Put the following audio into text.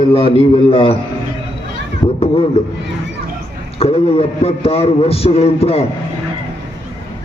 ಎಲ್ಲ ನೀವೆಲ್ಲ ಒಪ್ಪಿಕೊಂಡು ಕಳೆದ 76 ವರ್ಷಗಳಿಂದ.